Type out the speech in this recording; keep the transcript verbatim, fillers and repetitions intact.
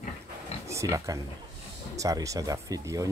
Silakan cari saja videonya.